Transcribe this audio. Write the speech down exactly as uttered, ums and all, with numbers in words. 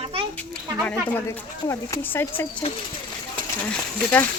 মানে তোমাদের দেখি, side side side, হ্যাঁ, যেটা।